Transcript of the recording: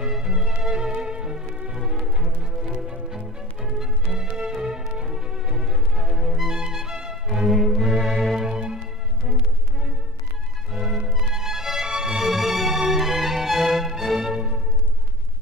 (no speech)